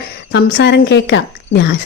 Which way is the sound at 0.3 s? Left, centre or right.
Left.